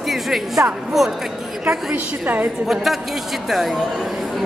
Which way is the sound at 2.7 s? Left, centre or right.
Centre.